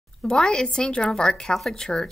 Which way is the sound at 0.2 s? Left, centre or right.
Centre.